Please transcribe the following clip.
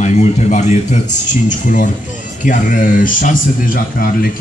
Mai multe varietăți, 5 culori, chiar 6 deja, că.